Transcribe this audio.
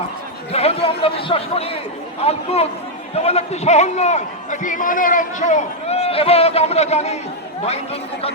যেহেতু আমরা বিশ্বাস করি আল কুদস কেবল একটি শহর নয়, এটি ইমানের অংশ। এবং আমরা জানি বাইতুল।